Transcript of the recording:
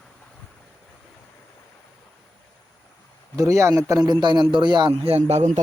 Durian, nagtanim din tayo ng durian. Yan, bagong tanim.